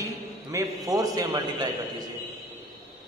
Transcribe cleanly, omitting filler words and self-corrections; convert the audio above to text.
में 4 से मल्टीप्लाई कर दीजिए।